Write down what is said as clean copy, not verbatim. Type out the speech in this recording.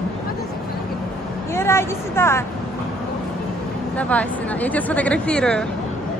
Ира, иди сюда. Давай, сына, я тебя сфотографирую.